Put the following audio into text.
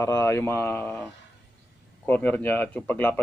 Para yung mga corner niya at yung paglapad.